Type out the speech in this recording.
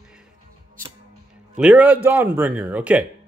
Lyra Dawnbringer. Okay.